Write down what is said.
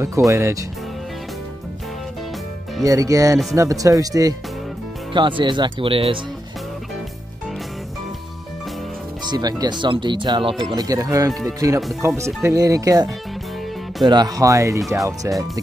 Coinage. Yet again, it's another toastie. Can't see exactly what it is. See if I can get some detail off it when I get it home, give it clean up with the composite cleaning kit. But I highly doubt it. The